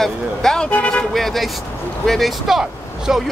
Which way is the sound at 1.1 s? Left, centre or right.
Centre.